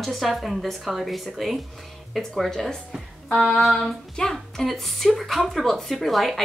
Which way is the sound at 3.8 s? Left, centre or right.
Centre.